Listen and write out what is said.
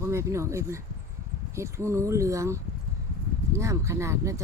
พ่อแม่พี่น้องเอ้ย เห็ดหูหนูเหลือง งามขนาดนะจ๊ะ